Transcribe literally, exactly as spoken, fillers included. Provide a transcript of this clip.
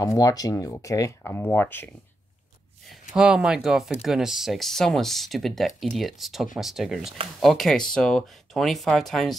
I'm watching you, okay? I'm watching. Oh my god, for goodness sake, someone stupid that idiots took my stickers. Okay, so twenty-five times.